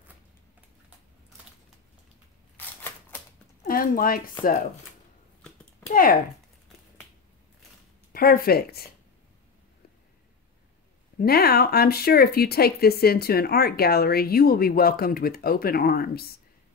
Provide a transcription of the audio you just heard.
And like so. There. Perfect. Now, I'm sure if you take this into an art gallery, you will be welcomed with open arms.